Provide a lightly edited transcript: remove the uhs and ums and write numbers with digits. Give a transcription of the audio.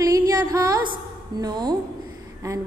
Clean your house? No. And